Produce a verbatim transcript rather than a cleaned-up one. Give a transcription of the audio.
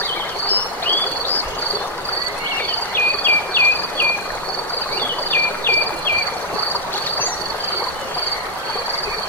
(no speech)